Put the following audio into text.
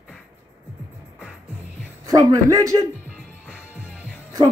From religion, from